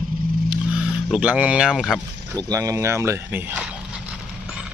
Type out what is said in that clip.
ลูกลังงามๆครับ ลูกลังงามๆเลยนี่ครับ